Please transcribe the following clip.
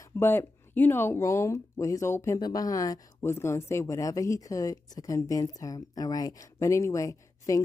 But, you know, Rome, with his old pimping behind, was going to say whatever he could to convince her, all right? But anyway, things